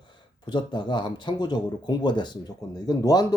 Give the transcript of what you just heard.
보셨다가 한번 참고적으로 공부가 됐으면 좋겠네. 이건 노안도.